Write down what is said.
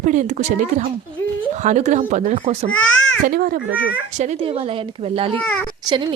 పడేందుకు శనిగ్రహం అనుగ్రహం పొందడం కోసం శనివారం రోజు శని దేవాలయానికి వెళ్ళాలి. శనిని.